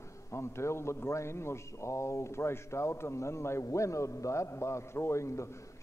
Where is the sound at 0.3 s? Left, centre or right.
Left.